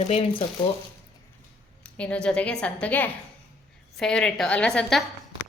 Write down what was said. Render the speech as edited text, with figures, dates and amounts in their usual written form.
ಬೇವಿನ ಸೊಪ್ಪು. ಇನ್ನು ಜೊತೆಗೆ ಸಂತಗೆ ಫೇವ್ರೇಟು ಅಲ್ವಾ ಸಂತ?